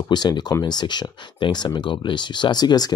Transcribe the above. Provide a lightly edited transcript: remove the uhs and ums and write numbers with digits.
Question in the comment section. Thanks and may God bless you. So as you guys can